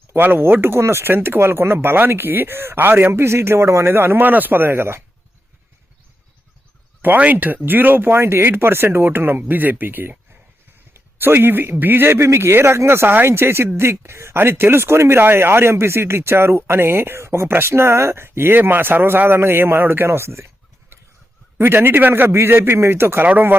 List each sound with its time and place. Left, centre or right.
0.2 s speech: right
3.1 s speech: right
3.9 s speech: right
7.2 s speech: right
11.2 s speech: right
12.2 s speech: right
14.3 s speech: right
20.1 s speech: right
21.6 s speech: right